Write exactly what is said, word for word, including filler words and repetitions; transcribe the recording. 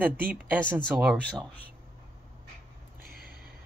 The deep essence of ourselves.